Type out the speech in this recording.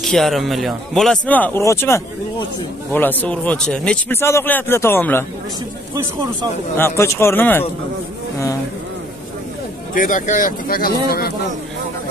2,5 million. Bolasi nima? Urg'ochimi? Urg'ochi. Bolasi urg'ochi. Nechi pul savdo qilyaptilar tog'amlar? Qo'chqor savdo. Ha, qo'chqornimi? Ha. Aka.